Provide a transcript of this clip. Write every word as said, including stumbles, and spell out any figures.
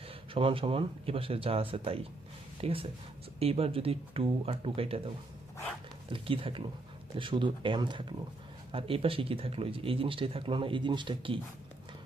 সমান সমান এ পাশে যা আছে তাই, ঠিক আছে? এইবার যদি টু আর টু কাইটা দাও, তাহলে কি থাকলো? তাহলে শুধু এম থাকলো। আর এই পাশে কি থাকলো? এই যে এই জিনিসটাই থাকলো না? এই জিনিসটা কি?